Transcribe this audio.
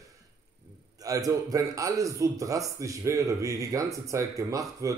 Also, wenn alles so drastisch wäre, wie die ganze Zeit gemacht wird,